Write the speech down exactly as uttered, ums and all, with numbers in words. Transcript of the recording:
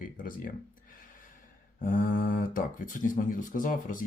Роз'єм. Е, так, відсутність магніту сказав, роз'єм.